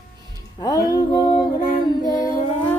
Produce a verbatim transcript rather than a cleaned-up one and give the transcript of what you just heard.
Algo grande va.